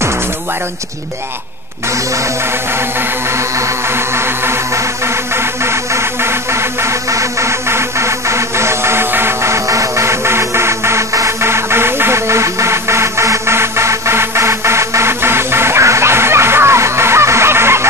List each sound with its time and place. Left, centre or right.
3.3 s music: right